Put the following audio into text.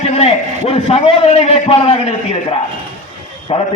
ஒரு சகோதரனை வேட்பாளராக நிறுத்தி இருக்கிறார். களத்தில்.